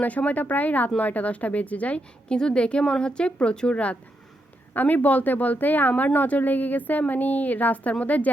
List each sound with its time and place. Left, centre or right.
0.0 s a woman's voice: left
2.3 s a woman's voice: centre
4.7 s a woman's voice: left